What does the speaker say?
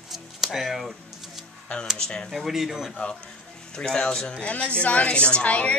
Failed. I don't understand. Hey, what are you doing? Oh. 3,000. Amazoness Tiger.